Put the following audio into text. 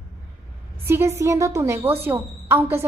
Sigue siendo tu negocio, aunque se